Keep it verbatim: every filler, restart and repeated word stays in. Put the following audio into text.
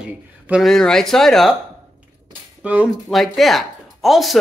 Put them in right side up. Boom, like that. Also,